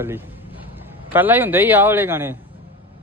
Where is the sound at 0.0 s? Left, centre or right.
Centre.